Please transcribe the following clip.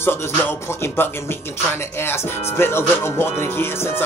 So there's no point in bugging me and trying to ask. It's been a little more than a year since I